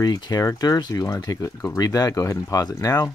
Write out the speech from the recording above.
Characters. If you want to go read that, go ahead and pause it now.